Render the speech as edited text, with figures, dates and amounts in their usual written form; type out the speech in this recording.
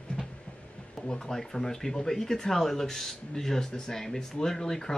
Look like for most people, but you can tell it looks just the same. It's literally